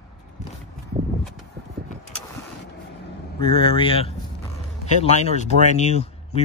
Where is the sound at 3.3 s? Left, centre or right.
Centre.